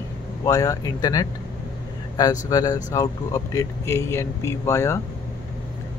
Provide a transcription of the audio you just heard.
Via internet, as well as how to update AENP via